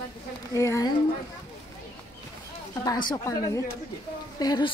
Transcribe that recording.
Ayan. Papasok kami. Pero